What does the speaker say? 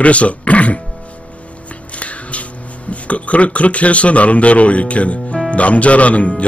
그래서 그렇게 해서 나름대로 이렇게 남자라는.